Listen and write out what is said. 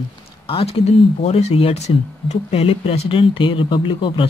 आज के दिन बोरिस येल्त्सिन जो पहले प्रेसिडेंट थे रिपब्लिक ऑफ।